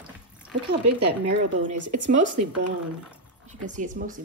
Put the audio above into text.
Look how big that marrow bone is. It's mostly bone. As you can see, it's mostly